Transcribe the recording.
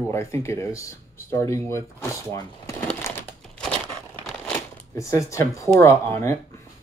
What I think it is, starting with this one. It says tempura on it.